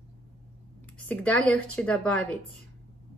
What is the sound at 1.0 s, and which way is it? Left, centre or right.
Speech, centre.